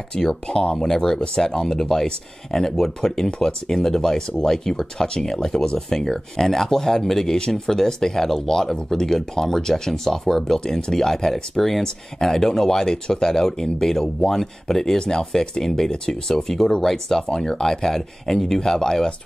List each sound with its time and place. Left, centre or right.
0.1 s speech: left
0.7 s speech: centre
7.3 s speech: left
7.6 s speech: centre
15.0 s speech: left
15.3 s speech: centre